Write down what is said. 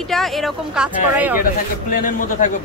এটা এরকম কাজ করাই হবে। এটা থাকবে প্লেনের মধ্যে থাকবে।